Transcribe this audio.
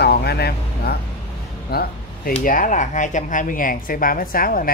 Toàn anh em. Đó. Đó. Thì giá là 220.000, size 3m6 anh em.